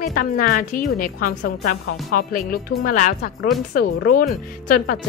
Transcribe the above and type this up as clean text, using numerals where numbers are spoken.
ในตำนานที่อยู่ในความทรงจำของคอเพลงลูกทุ่งมาแล้วจากรุ่นสู่รุ่น จนปัจจุ